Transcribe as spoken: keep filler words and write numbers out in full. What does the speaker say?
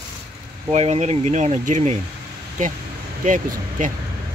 Bu hayvanların günahına girmeyin. Gel. Gel kuzum gel.